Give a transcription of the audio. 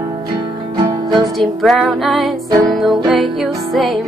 Those deep brown eyes and the way you say